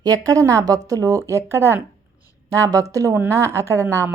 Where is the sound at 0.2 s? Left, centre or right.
Right.